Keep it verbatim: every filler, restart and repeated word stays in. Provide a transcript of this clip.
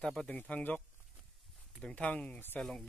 Tapa dingtang jok dingtang selong.